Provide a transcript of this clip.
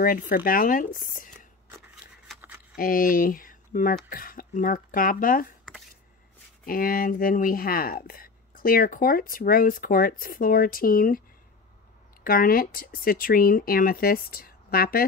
Grid for balance, a Merkaba, and then we have clear quartz, rose quartz, Florentine, garnet, citrine, amethyst, lapis.